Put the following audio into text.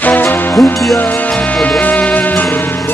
Cumbia color.